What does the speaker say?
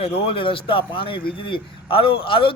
Road, રસ્તા, પાણી, વીજળી, આરોગ્ય.